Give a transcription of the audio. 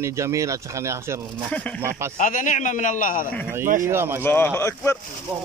Ni Jamil at saka ni Asir Mapas. هذا نعمة من الله هذا. Aywa, masha Allah. Allahu Akbar.